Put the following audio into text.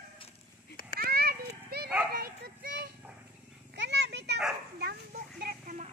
Ah, dito na dai ko te. Kana bitaw dambok dira sa.